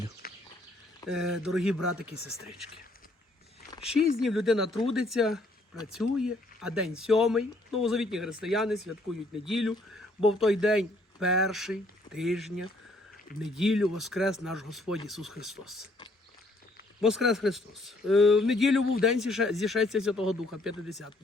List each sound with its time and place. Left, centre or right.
0.2 s bird: left
1.0 s speech: centre
4.2 s speech: centre
17.0 s speech: centre